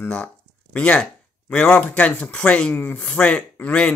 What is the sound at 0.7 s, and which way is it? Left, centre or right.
Speech, left.